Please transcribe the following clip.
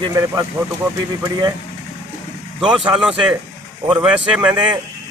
मेरे पास फोटोकॉपी भी पड़ी है 2 सालों से। और वैसे मैंने